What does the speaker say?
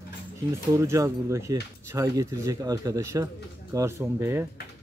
Şimdi soracağız buradaki çay getirecek arkadaşa, garson beye.